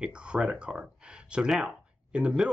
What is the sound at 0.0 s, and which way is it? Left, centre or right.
Speech, right.